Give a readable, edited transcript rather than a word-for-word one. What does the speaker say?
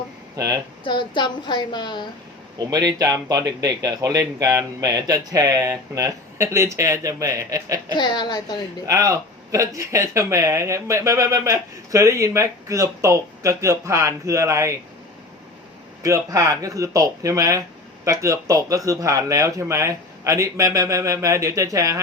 ฮะ จะจำใครมา ผมไม่ได้จำตอนเด็กๆอ่ะเขาเล่นกันแหมจะแชร์นะ เล่นแชร์จะแหม แชร์อะไรตอนเด็ก อ้าวก็แชร์จะแหมไงไม่ เคยได้ยินไหมเกือบตกกับเกือบผ่านคืออะไร เกือบผ่านก็คือตกใช่ไหมแต่เกือบตกก็คือผ่านแล้วใช่ไหมอันนี้แม่เดี๋ยวจะแชร์ให้